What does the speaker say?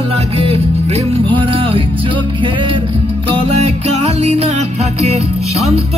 লাগে, প্রেম ভরা ওই চোখের তলায় কালি না থাকে, শান্ত।